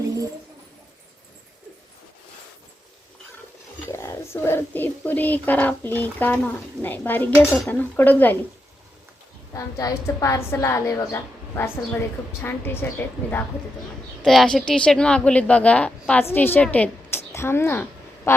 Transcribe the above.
गॅसवरती पुरी करा आपली का ना नाही, बारीक गॅस होता ना, कडक झाली. तर आमच्या आयुषचं पार्सल आलंय बघा. पार्सलमध्ये खूप छान टी शर्ट आहेत, मी दाखवते तुम्हाला. तर असे टी शर्ट मागवलेत बघा, 5 टी शर्ट आहेत. थांब ना.